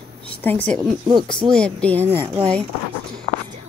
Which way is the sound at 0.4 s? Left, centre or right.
Centre.